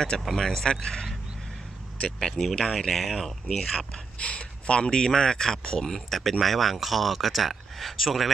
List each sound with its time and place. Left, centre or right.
0.2 s speech: centre
2.7 s speech: centre
4.2 s speech: left; by 8.3 s centre